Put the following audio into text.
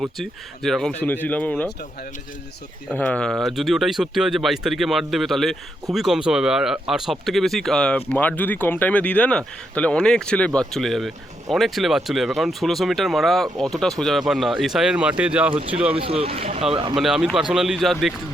করছি, যেরকম শুনেছিলাম আমরা। ভাইরাল হয়েছে যে সত্যি। হ্যাঁ, যদি ওটাই সত্যি হয় যে 22 তারিখে মাঠ দেবে, তাহলে খুবই কম সময় হবে। আর সব থেকে বেশি মাঠ যদি কম টাইমে দিয়ে দেয় না, তাহলে অনেক ছেলে বাদ চলে যাবে, অনেক ছেলে বাদ চলে যাবে। কারণ 1600 মিটার মারা অতটা সোজা ব্যাপার না। এসআইয়ের মাঠে যা হচ্ছিলো, মানে আমি পার্সোনালি যা।